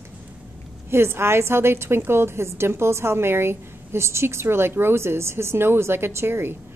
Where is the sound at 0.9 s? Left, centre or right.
Right.